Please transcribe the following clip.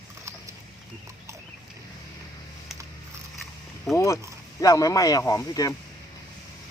โอ้ยย่างไม่ไหม้อะหอมพี่เจมส์